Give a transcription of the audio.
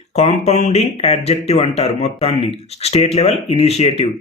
Compounding adjective అంటారు మొత్తాన్ని. State level initiative.